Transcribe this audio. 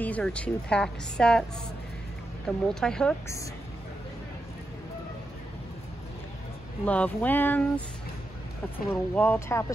These are 2-pack sets, the multi-hooks. Love Wins. That's a little wall tapestry.